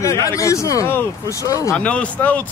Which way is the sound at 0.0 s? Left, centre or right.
Left.